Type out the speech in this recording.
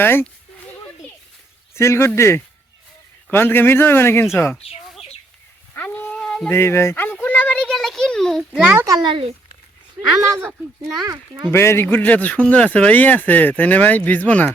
ভাই সিলগুড্ডি কোন থেকে মির্জা ওখানে কিনছ? আমি দেই ভাই। আমি কোন বাড়ি গেলে কিনমু লাল কালারের। আমার না। বেরি গুড্ডিটা তো সুন্দর আছে ভাই, আছে তাই না ভাই? ভিজবো না।